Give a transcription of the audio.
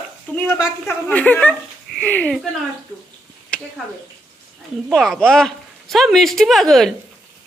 তুমি বা বাকি থাকো কেন? নাও, নাও একটু, কে খাবে? বাবা, সব মিষ্টি পাগল।